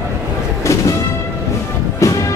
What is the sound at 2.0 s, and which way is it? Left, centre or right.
Music, left.